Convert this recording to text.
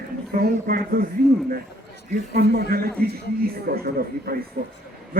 Są bardzo zwinne, więc on może lecieć nisko, szanowni państwo.